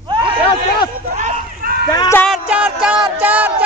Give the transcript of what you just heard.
4 4 4 4।